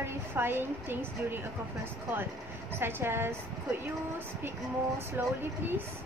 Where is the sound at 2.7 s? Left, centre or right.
Right.